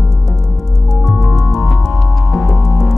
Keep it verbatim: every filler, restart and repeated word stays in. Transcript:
(no speech)